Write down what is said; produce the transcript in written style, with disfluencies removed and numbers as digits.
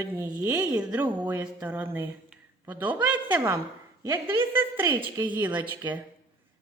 Однієї, з другої сторони. Подобається вам, як дві сестрички гілочки?